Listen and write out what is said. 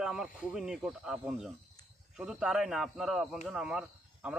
আমার খুবই নিকট আপনজন, শুধু তারাই না, আপনারাও আপনজন আমার। আমরা।